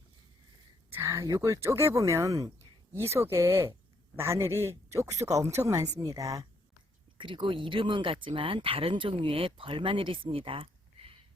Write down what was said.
자, 요걸 쪼개보면 이 속에 마늘이 쪽수가 엄청 많습니다. 그리고 이름은 같지만 다른 종류의 벌마늘이 있습니다.